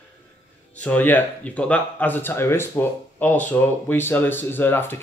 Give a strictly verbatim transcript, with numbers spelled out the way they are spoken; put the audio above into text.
So yeah, you've got that as a tattooist, but also we sell this as an aftercare.